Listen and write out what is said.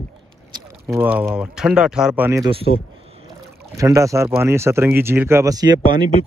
वाह वाह वाह, ठंडा ठार पानी है दोस्तों, ठंडा सार पानी है सतरंगी झील का। बस ये पानी बिल्कुल।